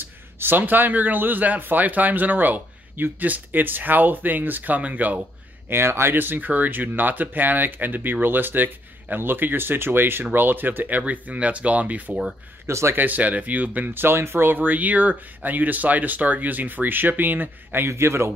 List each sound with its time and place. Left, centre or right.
0.0 s a man's voice: right
5.7 s a man's voice: right
12.1 s speech: centre
12.6 s speech: right
12.9 s a man's voice: right
14.0 s a man's voice: right
17.8 s a man's voice: right